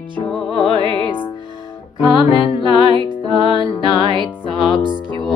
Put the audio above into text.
Joys. Come and light the night's obscure.